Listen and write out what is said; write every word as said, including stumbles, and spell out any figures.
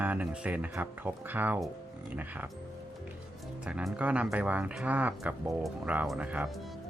หนึ่งเซนนะครับ ทบเข้าอย่างนี้นะครับ จากนั้นก็นำไปวางทาบกับโบของเรานะครับ